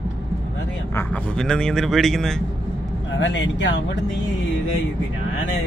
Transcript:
അതറിയാം. ആ, അപ്പൊ പിന്നെ നീ എന്തിനു പേടിക്കുന്നേ? അതല്ല, എനിക്ക് അവിടെ നീ ഇത് ഞാൻ.